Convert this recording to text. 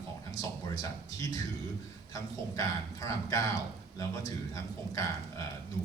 ของทั้งสองบริษัทที่ถือทั้งโครงการพระราม 9 แล้วก็ถือทั้งโครงการนู